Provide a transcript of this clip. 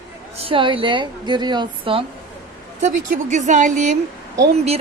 Şöyle görüyorsun. Tabii ki bu güzelliğim 11.